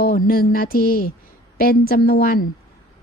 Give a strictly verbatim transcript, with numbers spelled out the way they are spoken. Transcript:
หนึ่ง นาที เป็นจำนวน